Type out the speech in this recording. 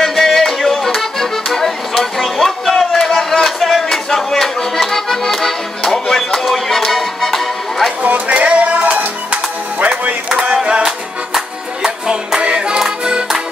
De ellos son producto de la raza de mis abuelos, como el bollo, la icotea, huevo iguana y el sombrero.